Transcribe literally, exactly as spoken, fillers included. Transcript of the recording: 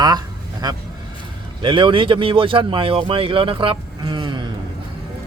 นะครับ เร็วๆนี้จะมีเวอร์ชั่นใหม่ออกมาอีกแล้วนะครับ อืม